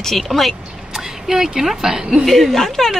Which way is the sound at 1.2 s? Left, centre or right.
Centre.